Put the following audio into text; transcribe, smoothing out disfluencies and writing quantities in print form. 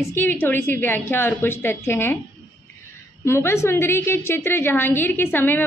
इसकी भी थोड़ी सी व्याख्या और कुछ तथ्य हैं। मुगल सुंदरी के चित्र जहांगीर के समय में।